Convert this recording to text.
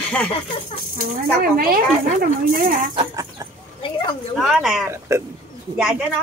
Nó mé mà nó đâu mọi thứ hả? Nó nè. Vài cái nó.